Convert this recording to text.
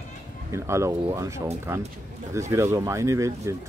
in aller Ruhe anschauen kann. Das ist wieder so meine Welt.